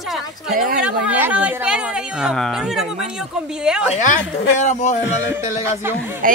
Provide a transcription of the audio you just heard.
Que no hubiéramos agarrado el pelo, le digo yo, pero hubiéramos venido con video. Allá estuviéramos en la delegación.